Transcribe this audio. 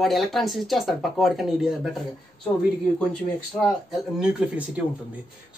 వాడు ఎలక్ట్రాన్స్ ఇచ్చేస్తాడు పక్క వాడికన్నా ఇది బెటర్గా. సో వీడికి కొంచెం ఎక్స్ట్రా న్యూక్లియోఫిలిసిటీ ఉంటుంది.